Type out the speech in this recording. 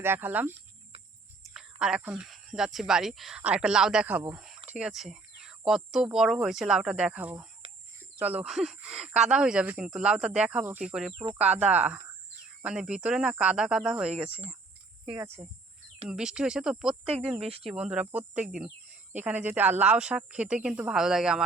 দেখালাম। আর এখন যাচ্ছি বাড়ি। আর একটা লাউ দেখাবো, ঠিক আছে? কত বড় হয়েছে লাউটা দেখাবো, চলো। কাদা হয়ে যাবে কিন্তু, লাউটা দেখাবো কি করে, পুরো কাদা, মানে ভিতরে না কাদা কাদা হয়ে গেছে, ঠিক আছে? বৃষ্টি হয়েছে তো, প্রত্যেক দিন বৃষ্টি বন্ধুরা, প্রত্যেক দিন এখানে যেতে। আর লাউ শাক খেতে কিন্তু ভালো লাগে আমার।